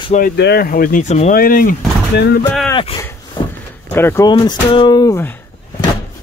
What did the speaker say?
Light there, always need some lighting. Then in the back, got our Coleman stove.